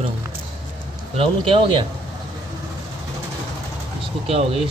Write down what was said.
राहुल क्या हो गया इसको, क्या हो गया?